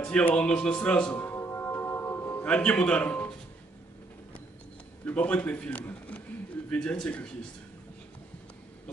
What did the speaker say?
Дьявола нужно сразу. Одним ударом. Любопытный фильм. В видеотеках есть.